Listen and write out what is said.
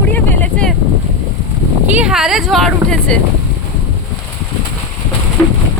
উড়িয়ে ফেলেছে, কি হারে ঝড় উঠেছে।